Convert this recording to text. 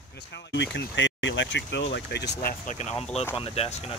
And it's kind of like we can pay the electric bill, like they just left like an envelope on the desk, you know.